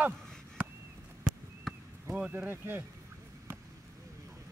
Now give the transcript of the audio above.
Good, Ricky.